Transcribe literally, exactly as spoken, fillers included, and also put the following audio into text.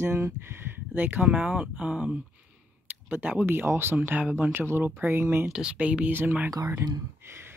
They come out. Um, but that would be awesome to have a bunch of little praying mantis babies in my garden.